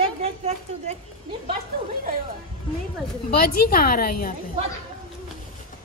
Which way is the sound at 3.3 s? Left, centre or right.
Left.